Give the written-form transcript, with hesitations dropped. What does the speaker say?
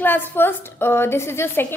Class first, this is your second.